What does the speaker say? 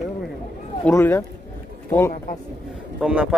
Urilgan. Pol tomdan.